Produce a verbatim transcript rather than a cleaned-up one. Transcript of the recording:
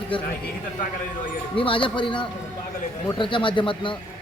करत होते. मी माझ्या परीनं मोटरच्या माध्यमातून.